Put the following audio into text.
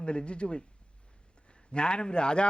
ലജ്ജിച്ചു പോയി. ഞാനും രാജാ.